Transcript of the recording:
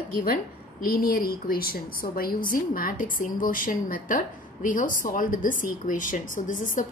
Given linear equation. So by using matrix inversion method, we have solved this equation. So this is the